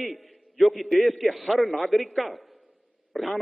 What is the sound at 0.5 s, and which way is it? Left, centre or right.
A man's voice, centre.